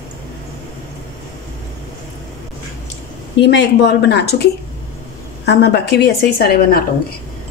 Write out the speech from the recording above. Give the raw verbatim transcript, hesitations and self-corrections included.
ये मैं एक बॉल बना चुकी, अब मैं बाकी भी ऐसे ही सारे बना लूँगी।